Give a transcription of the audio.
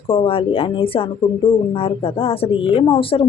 కోవాలి అనేసి అనుకుంటూ ఉన్నారు కదా. అసలు ఏం అవసరం?